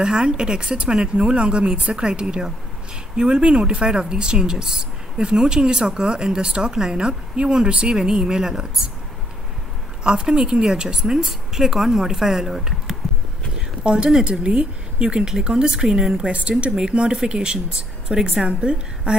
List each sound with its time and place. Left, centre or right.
0.0 s speech: right
10.0 s speech: centre
13.6 s a sound: right
14.4 s speech: right
16.2 s speech: right